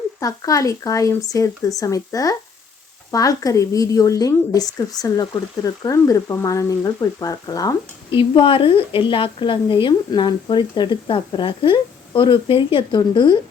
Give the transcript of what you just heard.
தக்காளி காயும் சேர்த்து சமைத்த பால்கறி வீடியோ லிங்க் டிஸ்கிரிப்ஷனில் கொடுத்துருக்கிறேன். விருப்பமான நீங்கள் போய் பார்க்கலாம். இவ்வாறு எல்லா கிழங்கையும் நான் பொரித்தெடுத்த பிறகு ஒரு பெரிய துண்டு